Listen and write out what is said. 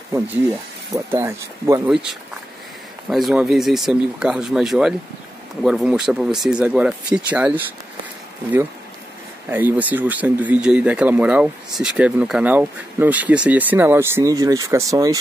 Bom dia, boa tarde, boa noite. Mais uma vez aí seu amigo Carlos Magioli. Agora eu vou mostrar para vocês agora a Fiat Allis, entendeu? Aí vocês gostando do vídeo aí, dá aquela moral, se inscreve no canal. Não esqueça de assinalar o sininho de notificações.